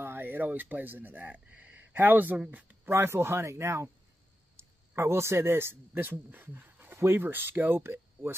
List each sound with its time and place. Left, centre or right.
0.0 s speech: right
2.9 s a man's voice: right